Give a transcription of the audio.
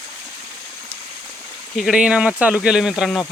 इकडे इनामात चालू केलं मित्रांनो आपण.